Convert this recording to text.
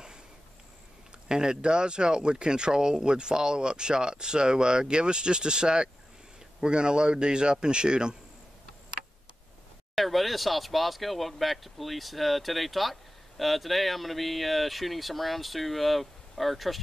And it does help with control with follow-up shots. So give us just a sec. We're going to load these up and shoot them. Hey everybody, this is Officer Bosco. Welcome back to Police Today Talk. Today I'm going to be shooting some rounds through our trusty